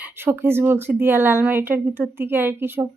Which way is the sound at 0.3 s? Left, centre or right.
Right.